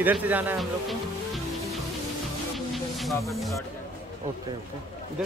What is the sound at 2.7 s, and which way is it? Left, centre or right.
Snake, centre.